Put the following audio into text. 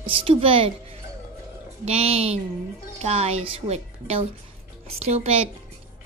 Stupid dang guys with those stupid.